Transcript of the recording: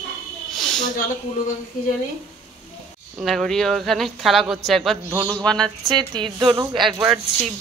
জলে কুলো কি জানি। দেখো রিও ওখানে খেলা করছে, একবার ধনুক বানাচ্ছে, তীর ধনুক, একবার ছিপ।